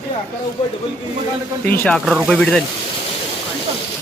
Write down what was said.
311 रुपये बीट झाली.